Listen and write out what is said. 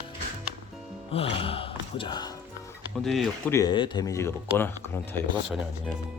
보자. 어디 옆구리에 데미지가 붙거나 그런 타이어가 전혀 아닌.